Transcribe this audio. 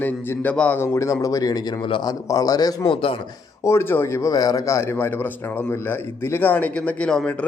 എഞ്ചിന്റെ ഭാഗം കൂടി നമ്മൾ പരിഗണിക്കണമല്ലോ, അത് വളരെ സ്മൂത്താണ്. ഓടിച്ചു നോക്കിയപ്പോൾ വേറെ കാര്യമായിട്ട് പ്രശ്നങ്ങളൊന്നുമില്ല. ഇതിൽ കാണിക്കുന്ന കിലോമീറ്റർ.